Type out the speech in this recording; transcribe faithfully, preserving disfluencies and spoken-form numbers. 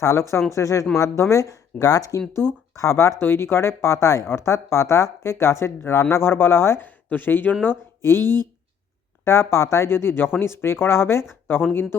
সালোক সংশ্লেষের মাধ্যমে গাছ কিন্তু খাবার তৈরি করে পাতায়, অর্থাৎ পাতাকে গাছের রান্নাঘর বলা হয়। তো সেই জন্য এইটা পাতায় যদি যখনই স্প্রে করা হবে তখন কিন্তু।